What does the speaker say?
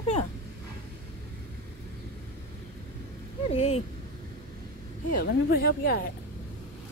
Yeah. Pretty. Here, let me help you out.